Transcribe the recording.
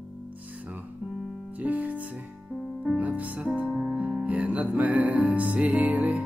Co ti chci napsat, je nad mé síly.